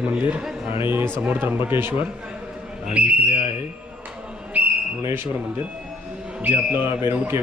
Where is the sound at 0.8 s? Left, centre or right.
Right.